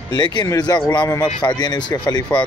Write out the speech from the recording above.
लेकिन मिर्ज़ा ग़ुलाम अहमद क़ादियानी उसके खलीफा।